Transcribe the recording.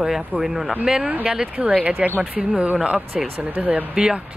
Jeg har på indenunder. Men jeg er lidt ked af, at jeg ikke måtte filme noget under optagelserne. Det havde jeg virkelig.